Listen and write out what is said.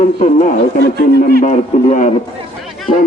কিন্তু না, এখানে 3 নম্বর প্লেয়ার।